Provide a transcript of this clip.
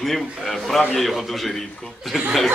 Ним прав я його дуже рідко.